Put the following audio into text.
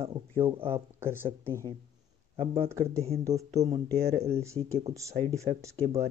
उपयोग आप कर सकते हैं। अब बात करते हैं दोस्तों मोंटेयर LC के कुछ साइड इफ़ेक्ट्स के बारे।